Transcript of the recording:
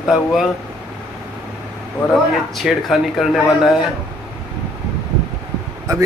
हुआ और अब ये छेड़खानी करने वाला है। अब।